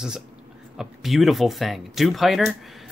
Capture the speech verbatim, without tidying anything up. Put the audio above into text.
This is a beautiful thing. Dewpider.